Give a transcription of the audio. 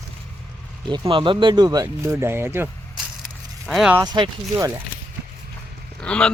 એકમાં બબે ડોડા જો. અહીંયા આ સાઈડથી જો લે, આમાં.